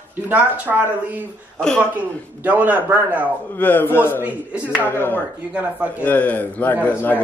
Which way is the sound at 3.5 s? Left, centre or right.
Left.